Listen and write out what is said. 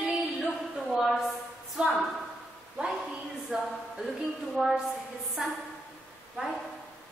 Look towards Swami. Why he is looking towards his son? Why?